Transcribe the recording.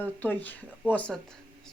Той осад.